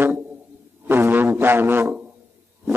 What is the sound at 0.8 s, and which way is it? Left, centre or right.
Music, right.